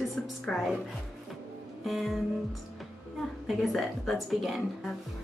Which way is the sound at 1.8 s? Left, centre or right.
Centre.